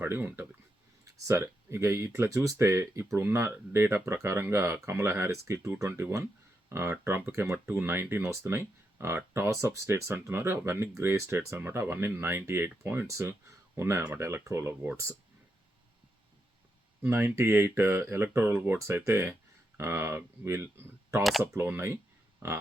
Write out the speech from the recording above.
పడి ఉంటుంది. సరే, ఇక ఇట్లా చూస్తే ఇప్పుడు ఉన్న డేటా ప్రకారంగా కమలా హ్యారిస్కి 221, ట్రంప్కి ఏమో 219 వస్తున్నాయి. Toss up states అంటున్నారు, అవన్నీ గ్రే స్టేట్స్ అనమాట. అవన్నీ 98 పాయింట్స్ ఉన్నాయన్నమాట. Electoral votes 98 electoral votes అయితే వీళ్ళు టాస్ అప్లో ఉన్నాయి.